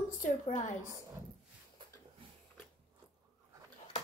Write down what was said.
Surprise.